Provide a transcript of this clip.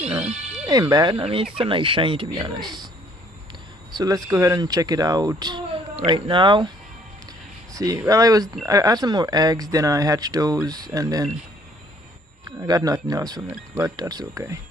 You know, ain't bad. I mean, it's a nice shiny, to be honest. So let's go ahead and check it out right now. See, well, I had some more eggs, then I hatched those, and then I got nothing else from it, but that's okay.